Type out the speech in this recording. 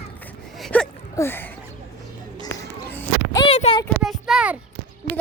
Evet arkadaşlar. Bir